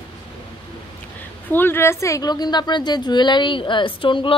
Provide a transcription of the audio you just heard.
ফুল ড্রেসে এগুলো কিন্তু আপনার যে জুয়েলারি স্টোনগুলো।